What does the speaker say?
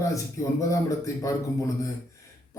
ராசிக்கு 9ஆம் இடத்தை பார்க்கும் பொழுது